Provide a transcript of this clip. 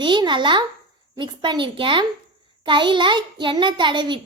நல்லா மிக்ஸ் பண்ணியிருக்கேன். கையில் எண்ணெய் தடவிட்டு.